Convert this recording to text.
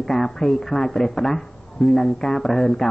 ការភ័យខ្លាចផ្ដេសផ្ដាស់ និងការប្រហើនក